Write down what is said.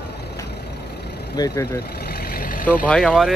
Wait wait wait. तो भाई हमारे।